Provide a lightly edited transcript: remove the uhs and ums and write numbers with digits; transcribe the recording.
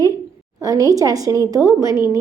અને ચાસણી તો બનીને.